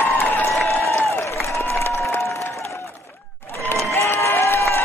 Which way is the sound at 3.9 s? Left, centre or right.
Left.